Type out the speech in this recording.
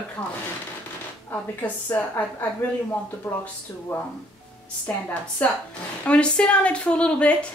Color, because I really want the blocks to stand up. So I'm going to sit on it for a little bit.